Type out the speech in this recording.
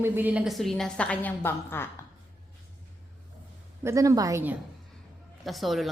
Bumibili ng gasolina sa kanyang bangka. Ganda ng bahay niya. Tapos solo lang.